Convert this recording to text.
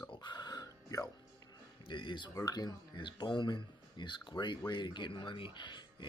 So, yo, it's working, it's booming, it's a great way to get money.